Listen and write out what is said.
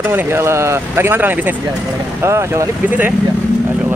Ketemu nih, ya Allah. Lagi ngontrol nih bisnis? Iya, Oh, Masya Allah. Ini bisnis ya? Iya. Masya Allah.